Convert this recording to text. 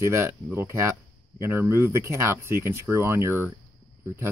See that little cap? You're going to remove the cap so you can screw on your